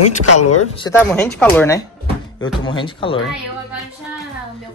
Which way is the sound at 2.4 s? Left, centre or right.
Centre.